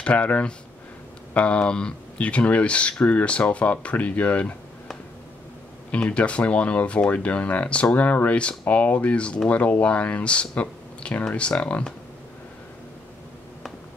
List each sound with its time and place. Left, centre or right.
0.0 s speech: left
5.9 s speech: left